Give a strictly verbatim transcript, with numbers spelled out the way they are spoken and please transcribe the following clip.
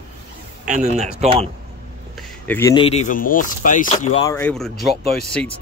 And then that's gone. If you need even more space, you are able to drop those seats.